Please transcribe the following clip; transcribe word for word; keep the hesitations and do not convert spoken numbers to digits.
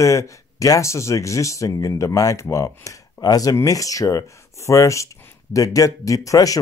The gases existing in the magma as a mixture, first they get the pressure.